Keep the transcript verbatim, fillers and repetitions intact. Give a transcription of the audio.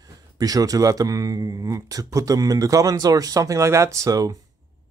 Be sure to let them to put them in the comments or something like that. So.